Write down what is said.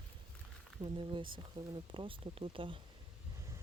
Вони висохли, вони просто тут.